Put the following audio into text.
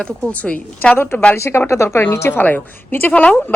তো খুলছই, চাদরটা বালিশের কাভারটা দরকার, নিচে ফালাইও, নিচে ফালাও।